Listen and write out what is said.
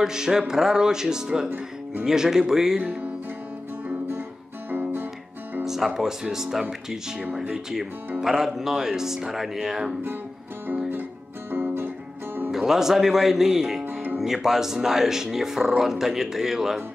Больше пророчество, нежели быль. За посвистом птичьим летим по родной стороне. Глазами войны не познаешь ни фронта, ни тыла.